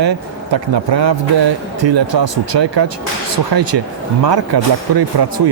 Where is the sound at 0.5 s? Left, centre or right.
Right.